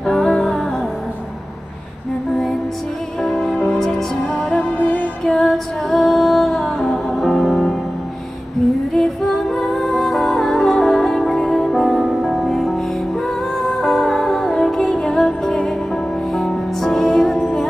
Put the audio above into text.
난 왠지 어제처럼 느껴져. Beautiful night, 그날의 널 기억해. 마치 운명.